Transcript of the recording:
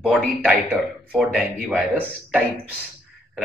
Titer for dengue virus types.